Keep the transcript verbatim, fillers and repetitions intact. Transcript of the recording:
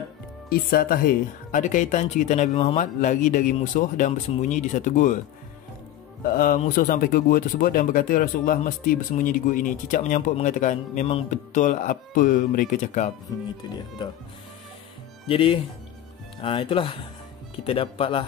Isa Tahir, ada kaitan cerita Nabi Muhammad lari dari musuh dan bersembunyi di satu gua. Uh, musuh sampai ke gua tersebut dan berkata Rasulullah mesti bersembunyi di gua ini. Cicak menyampuk mengatakan memang betul apa mereka cakap. Hmm, itu dia, betul. Jadi uh, itulah kita dapatlah.